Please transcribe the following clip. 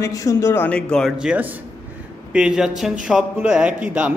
অনেক সুন্দর, অনেক গর্জিয়াস পেয়ে যাচ্ছেন, সবগুলো একই দামে।